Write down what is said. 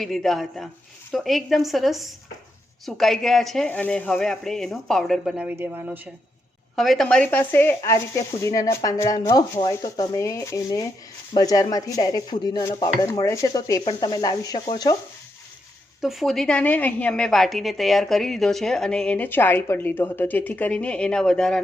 દીધા હતા, તો એકદમ સરસ સુકાઈ ગયા છે અને હવે આપણે એનો પાવડર બનાવી દેવાનો છે. હવે તમારી પાસે આ રીતે ફુદીનાના પાંદડા ન હોય તો તમે એને બજારમાંથી ડાયરેક્ટ ફુદીનાનો પાવડર મળે છે, તો તે પણ તમે લાવી શકો છો. તો ફુદીનાને અહીંયા મેં વાટીને તૈયાર કરી દીધો છે અને એને ચાળી પણ લીધો હતો, જેથી કરીને એના વધારાના